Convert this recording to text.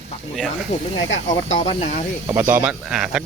ปักหมุดมาไม่ถูกหรือไงก็อบตบ้านนาพี่ อบตบ้านถ้า